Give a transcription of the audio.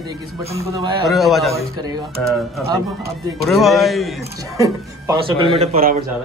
देख, इस बटन को दबाया, अरे आवाज आ गई। करेगा। हाँ, अब देख। अरे भाई। 500 kilometre per hour जा रहा।